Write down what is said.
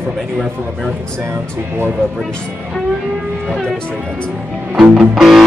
From anywhere from American sound to more of a British sound. I'll demonstrate that to you.